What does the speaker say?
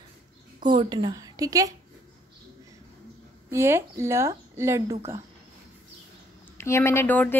घोटना, ठीक है। ये ल लड्डू का, ये मैंने डॉट दे।